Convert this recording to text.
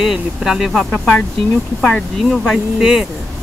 Ele para levar para Pardinho, que Pardinho vai ser.